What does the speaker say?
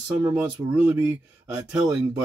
Summer months will really be telling, but.